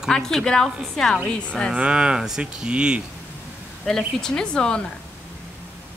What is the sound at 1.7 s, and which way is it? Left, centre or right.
Speech, centre.